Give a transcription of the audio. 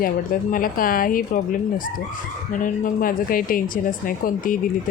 आवडतात. मला काही प्रॉब्लेम नसतो, म्हणून मग माझं काही टेन्शनच नाही, कोणतीही दिली.